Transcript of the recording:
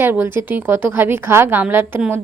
আর বলছে তুই কত খাবি খা, গামলার মধ্যে।